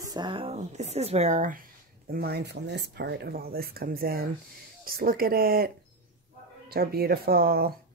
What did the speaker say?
So this is where the mindfulness part of all this comes in. Just look at it. It's our beautiful.